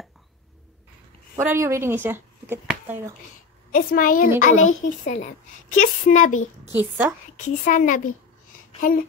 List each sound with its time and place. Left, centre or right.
1.3 s a woman's voice: centre
3.7 s a woman's voice: left
6.7 s a woman's voice: centre
7.3 s a woman's voice: left